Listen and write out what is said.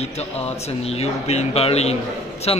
Meet the Arts and you'll be in Berlin. Tell